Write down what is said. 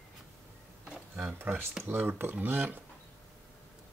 And press the load button there.